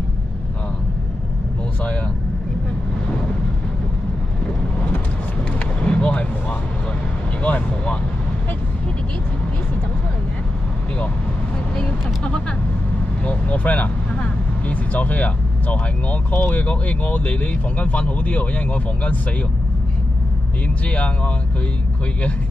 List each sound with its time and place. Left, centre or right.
5.8 s a sound: left
7.4 s vehicle: left
11.7 s vehicle: centre
16.5 s speech: left
20.8 s speech: left